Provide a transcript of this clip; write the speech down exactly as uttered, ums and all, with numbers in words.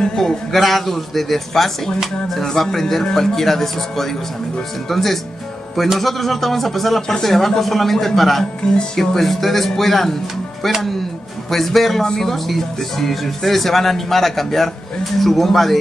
Grados de desfase se nos va a prender cualquiera de esos códigos, amigos. Entonces, pues nosotros ahorita vamos a pasar la parte de abajo solamente para que pues ustedes puedan puedan pues verlo, amigos. Y pues, si, si ustedes se van a animar a cambiar su bomba de